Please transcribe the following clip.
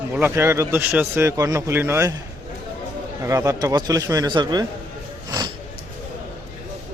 বোলাখিয়াঘাটের উদ্দেশ্যে আছে কর্ণফুলী 9, রাত 8টা 45 মিনিটে ছাড়বে।